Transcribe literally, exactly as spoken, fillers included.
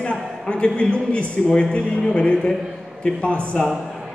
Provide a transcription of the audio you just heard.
Anche qui lunghissimo rettilineo, vedete che passa.